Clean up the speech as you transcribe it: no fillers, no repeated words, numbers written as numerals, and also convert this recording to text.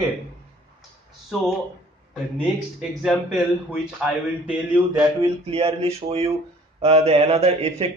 Okay, so the next example which I will tell you, that will clearly show you the another effect.